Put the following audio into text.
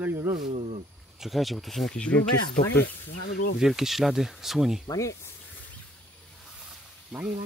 Czekajcie, bo tu są jakieś wielkie stopy, wielkie ślady słoni.